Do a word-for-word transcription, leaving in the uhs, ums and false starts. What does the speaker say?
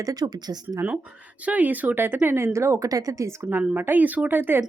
అయితే చూపించేస్తున్నాను. సో ఈ సూట్ అయితే నేను ఇందులో ఒకటైతే తీసుకున్నాను అనమాట. ఈ సూట్ అయితే.